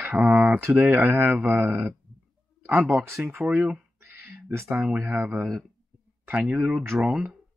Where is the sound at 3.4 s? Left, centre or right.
Centre.